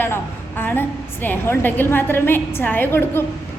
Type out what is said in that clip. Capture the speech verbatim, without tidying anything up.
ആണ്, സ്നേഹം ഉണ്ടെങ്കിൽ മാത്രമേ ചായ കൊടുക്കൂ.